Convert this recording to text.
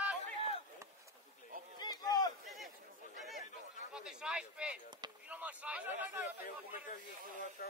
Poate 16! Vino mă, 16! Eu comentez, este.